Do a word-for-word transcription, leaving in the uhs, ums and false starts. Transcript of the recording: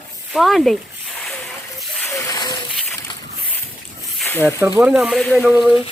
പോണ്ടേ? എത്ര പോരെ നമ്മളെ അതിനുള്ളത്.